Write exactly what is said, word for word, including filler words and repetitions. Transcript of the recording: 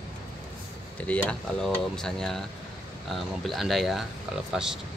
Jadi ya kalau misalnya uh, mobil Anda ya, kalau pas.